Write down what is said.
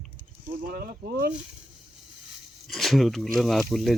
ফুল মারা গেল ফুল। চুটগুলো না খুললে।